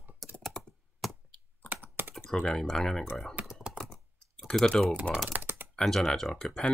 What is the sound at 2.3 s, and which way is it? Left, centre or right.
Speech, centre.